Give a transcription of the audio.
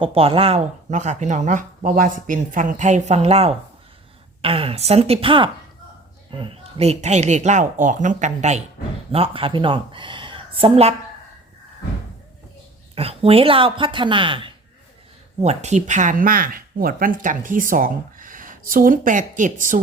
ป.ลาวเนาะค่ะพี่น้องเนาะ บ่ว่าสิเป็นฝั่งไทยฝั่งลาว สันติภาพ เลขไทยเลขลาวออกนำกันได้เนาะค่ะพี่น้อง สำหรับหวยลาวพัฒนา งวดที่ผ่านมา งวดวันจันทร์ที่ 2 087